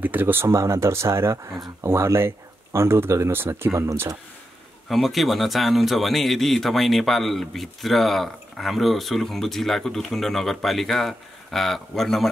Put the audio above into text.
भित्रको सम्भावना दर्शाएर उहाँहरूलाई अनुरोध गरिदिनुहोस् न, के भन्नुहुन्छ? म के भन्न चाहनुहुन्छ भने यदि तपाईँ नेपालभित्र हाम्रो सोलुखुम्बु जिल्लाको दुधकुण्ड नगरपालिका वार्ड नम्बर।